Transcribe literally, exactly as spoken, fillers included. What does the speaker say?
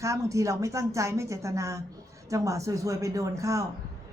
คะบางทีเราไม่ตั้งใจไม่เจตนา จังหวะซวยๆไปโดนเข้า